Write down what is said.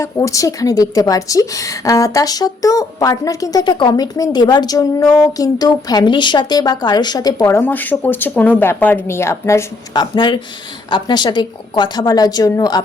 করছে এখানে দেখতে পাচ্ছি। তার সত্ত্বেও পার্টনার কিন্তু একটা কমিটমেন্ট দেওয়ার জন্য কিন্তু ফ্যামিলির সাথে বা কারোর সাথে পরামর্শ করছে কোনো ব্যাপার নিয়ে, আপনার আপনার আপনার সাথে কথা বলার জন্য।